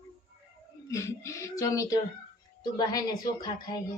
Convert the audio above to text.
જો મિત્રો, તું બહાને ચોખા ખાય છે.